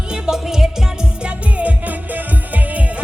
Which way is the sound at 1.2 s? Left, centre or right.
Right.